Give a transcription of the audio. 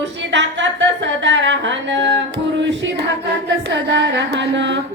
पुरुषी धाकात सदा राहण. पुरुषी धाकात सदा राहण.